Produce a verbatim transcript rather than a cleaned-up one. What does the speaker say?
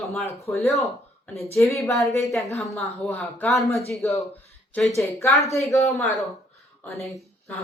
કમાડ ખોલ્યો અને જેવી બહાર ગઈ ત્યાં ગામમાં હોહાકાર મચી ગયો, જય જયકાર થઈ ગયો મારો. અને.